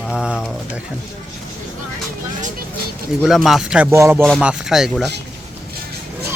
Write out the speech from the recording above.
দেখেন এগুলা মাছ খায়, বড় বড় মাছ খায় এগুলা।